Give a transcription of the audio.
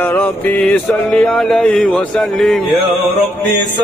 Rabbi salli alaihi wa sallim. Ya Rabbi.